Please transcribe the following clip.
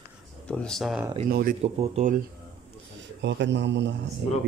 Tol, sa inuulit ko po, tol. Hawakan mga muna. Bro.